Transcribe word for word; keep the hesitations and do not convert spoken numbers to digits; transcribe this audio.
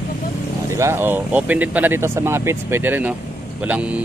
Oh, di ba? Oh, open din pala dito sa mga pets, pwede rin, no? Walang